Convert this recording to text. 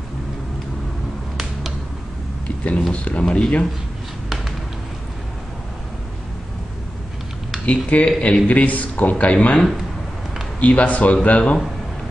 Aquí tenemos el amarillo. Y que el gris con caimán iba soldado.